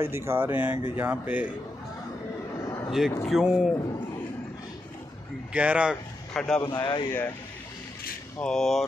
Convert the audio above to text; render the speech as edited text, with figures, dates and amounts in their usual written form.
दिखा रहे हैं कि यहाँ पे ये क्यों गहरा खड्डा बनाया ही है। और।